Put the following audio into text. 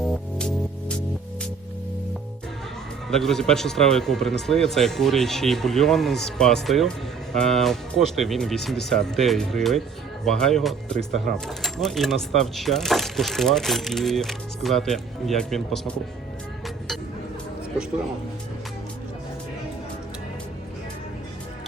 Так, друзі, першу страву, яку принесли, це курячий бульйон з пастою. Коштує він 89 гривень, вага його 300 грам. Ну і настав час скуштувати і сказати, як він по смаку. Скуштуємо.